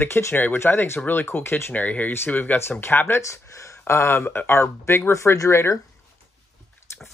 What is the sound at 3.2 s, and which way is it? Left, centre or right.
Speech, left.